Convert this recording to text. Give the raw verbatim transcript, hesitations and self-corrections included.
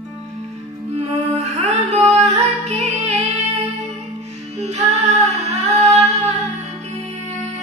मोह मोह के धागे।